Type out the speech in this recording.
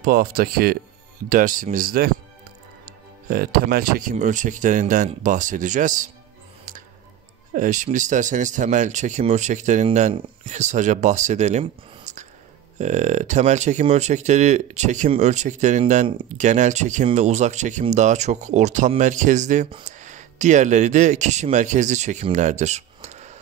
Bu haftaki dersimizde temel çekim ölçeklerinden bahsedeceğiz. Şimdi isterseniz temel çekim ölçeklerinden kısaca bahsedelim. Temel çekim ölçekleri, çekim ölçeklerinden genel çekim ve uzak çekim daha çok ortam merkezli, diğerleri de kişi merkezli çekimlerdir.